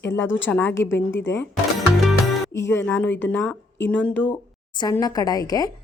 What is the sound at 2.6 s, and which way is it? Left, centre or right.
Speech, centre.